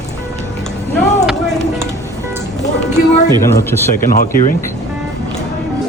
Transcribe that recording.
এখানে হচ্ছে second hockey rink.